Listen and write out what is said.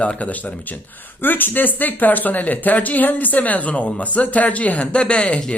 Arkadaşlarım için. 3. Destek personeli tercihen lise mezunu olması, tercihen de B ehliyeti.